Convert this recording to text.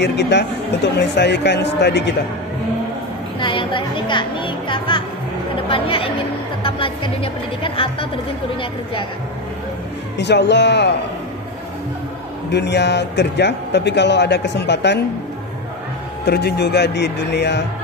Kita untuk menyelesaikan studi kita. Nah, yang terakhir nih Kak, nih Kakak kedepannya ingin tetap melanjutkan dunia pendidikan atau terjun ke dunia kerja, Kak? Insya Allah dunia kerja, tapi kalau ada kesempatan terjun juga di dunia.